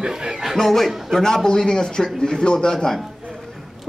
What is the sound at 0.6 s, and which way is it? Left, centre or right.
Speech, centre.